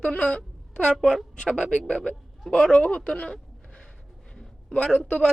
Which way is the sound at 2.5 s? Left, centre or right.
Left.